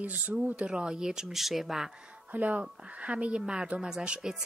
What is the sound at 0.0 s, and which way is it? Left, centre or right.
Speech, right.